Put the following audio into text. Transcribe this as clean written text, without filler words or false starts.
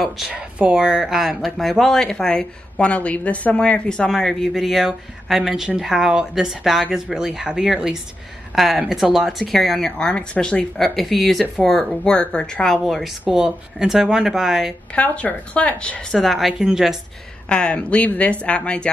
For like my wallet if I want to leave this somewhere. If you saw my review video, I mentioned how this bag is really heavy, or at least it's a lot to carry on your arm, especially if you use it for work or travel or school. And so I wanted to buy a pouch or a clutch so that I can just leave this at my